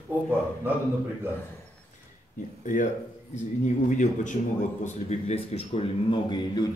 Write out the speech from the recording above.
Опа, надо напрягаться. Я не увидел, почему вот после библейской школы многие люди.